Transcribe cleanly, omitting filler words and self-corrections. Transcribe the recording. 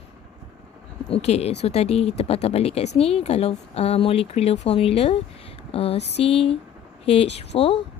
Okay, so tadi kita patah balik kat sini. Kalau molecular formula CH4.